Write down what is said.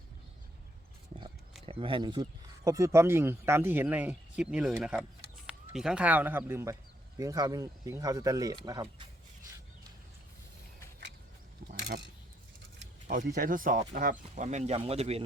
นะครับแถมมาให้หนึ่งชุด ครบชุดพร้อมยิงตามที่เห็นในคลิปนี้เลยนะครับ ปีกค้างคาวนะครับ ลืมไปปีกค้างคาวเป็นปีกค้างคาวสแตนเลสนะครับ มาครับ เอาที่ใช้ทดสอบนะครับ ความแม่นยำก็จะเป็น